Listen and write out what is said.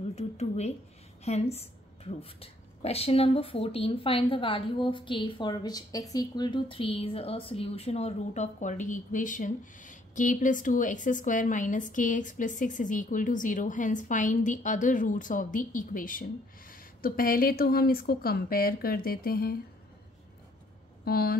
To 2a, hence proved. Question number 14, find the value of k for which x equal to 3 is a solution or root of quadratic equation k plus 2x square minus kx plus 6 is equal to 0. Hence find the other roots of the equation. तो पहले तो हम इसको compare कर देते हैं। On.